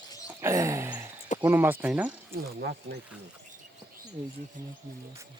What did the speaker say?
কোনো মাছ নাই না? না, মাছ নাই কোনো। এই যে এখানে কোনো মাছ নেই।